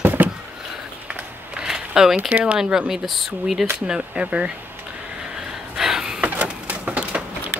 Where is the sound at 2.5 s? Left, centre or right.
Centre.